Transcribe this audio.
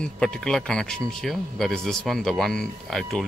Particular connection here, that is this one, the one I told